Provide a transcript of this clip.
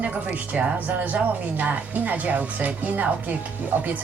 Innego wyjścia. Zależało mi i na działce, i na opiece.